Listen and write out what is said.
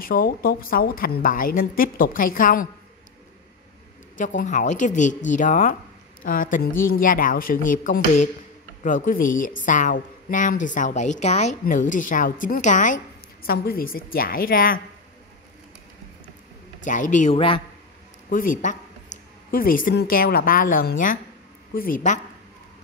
Số tốt xấu thành bại nên tiếp tục hay không? Cho con hỏi cái việc gì đó, tình duyên, gia đạo, sự nghiệp, công việc. Rồi quý vị xào, nam thì xào 7 cái, nữ thì xào 9 cái. Xong quý vị sẽ chải ra, chải đều ra. Quý vị bắt, quý vị xin keo là 3 lần nhé. Quý vị bắt.